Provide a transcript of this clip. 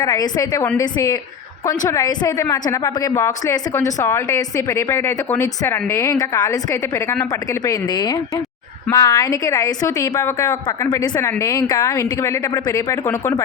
Rice అయితే వండేసి కొంచెం rice అయితే మా చిన్న పాపకి బాక్స్లో వేసి కొంచెం సాల్ట్ వేసి పెరుగు ప్యాకెట్ అయితే కొని ఇచ్చారండి. ఇంకా కాలేజీకి అయితే పెరుగన్నం పట్టుకెళ్ళిపోయింది. మా ఆయనకి రైసు తీపావకాయ ఒక పక్కన పెట్టేశానండి. ఇంకా ఇంటికి వెళ్ళేటప్పుడు పెరుగు ప్యాకెట్ కొనుక్కొని.